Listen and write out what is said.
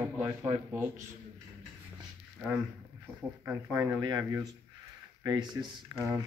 Apply 5 volts, and finally I've used bases.